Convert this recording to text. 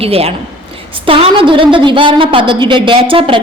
സ്ഥാന ദുരന്ത നിവാരണ പദ്ധതിയുടെ ഡാറ്റ.